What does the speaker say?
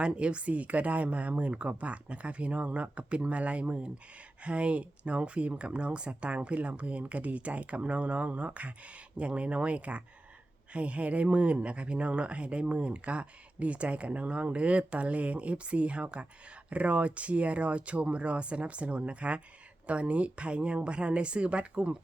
าน FC ก็ได้มาหมื่นกว่าบาทนะคะ พี่น้องเนาะก็เป็นมาลัยหมื่น ให้น้องฟิล์มกับน้องสตางค์เพชรลำเพลินก็ดีใจกับน้องๆเนาะค่ะ อย่างน้อยๆกะ ให้ได้หมื่นนะคะ พี่น้องเนาะให้ได้หมื่นก็ดีใจกับน้องๆเด้อตอนแลง FC เฮากะรอเชียร์รอชมรอสนับสนุนนะคะ ตอนนี้ไผยังบ่ทันได้ซื้อบัตรกลุ่ม